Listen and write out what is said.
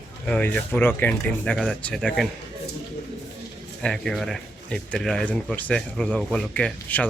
ওই যে পুরো ক্যান্টিন দেখা যাচ্ছে, দেখেন একেবারে ইফতারির আয়োজন করছে রোজা উপলক্ষে।